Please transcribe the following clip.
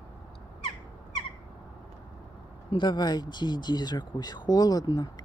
Давай, иди, иди, Жакусь. Холодно.